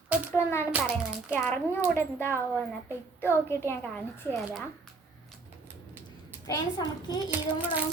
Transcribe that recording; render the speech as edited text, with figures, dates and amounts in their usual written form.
ഒട്ടുമെന്നാണ് പറയുന്നത്. എനിക്ക് അറിഞ്ഞുകൂടെ എന്താവുമെന്ന്. അപ്പോൾ ഇട്ട് നോക്കിയിട്ട് ഞാൻ കാണിച്ചു തരാം. ഫ്രണ്ട്സ്, നമുക്ക് ഇതും കൂടെ ഒന്ന്.